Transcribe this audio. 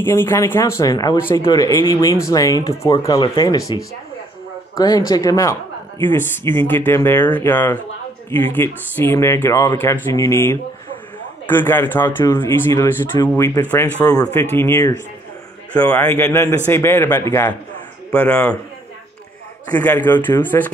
Any kind of counseling, I would say go to 80 Weemes Lane to Four Color Fantasies. Go ahead and check them out. You can get them there. You can see him there and get all the counseling you need. Good guy to talk to, easy to listen to. We've been friends for over 15 years. So I ain't got nothing to say bad about the guy. But it's a good guy to go to. So let's